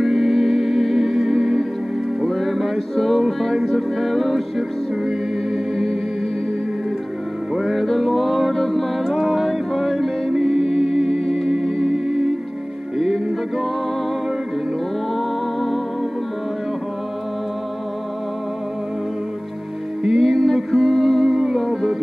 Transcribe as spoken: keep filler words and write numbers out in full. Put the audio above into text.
Where my soul finds a fellowship sweet, where the Lord of my life I may meet, in the garden of my heart, in the cool of the